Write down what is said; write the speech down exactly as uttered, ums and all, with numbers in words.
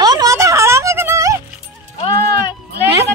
ᱱᱚᱣᱟ ᱫᱚ ᱦᱟᱲᱟᱢ ᱠᱟᱱᱟ।